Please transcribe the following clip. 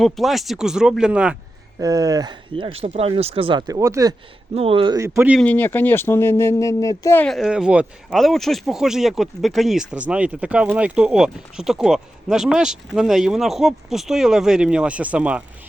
Пластику зроблена, як ж то правильно сказати? От, ну, порівняння, звісно, не те, вот, але от щось похоже, як от би каністра, знаєте, така вона, як то, о, що тако, нажмеш на неї, вона хоп, постояла, вирівнялася сама.